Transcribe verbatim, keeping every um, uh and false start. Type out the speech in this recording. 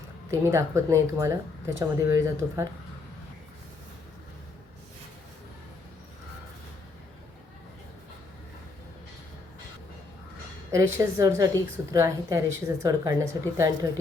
ते मी दाखवत नाही तुम्हाला, त्याच्यामध्ये वेळ जातो फार. रेषेच्या चढसाठी एक सूत्र आहे, त्या रेषेचा चढ काढण्यासाठी टॅन थर्टी.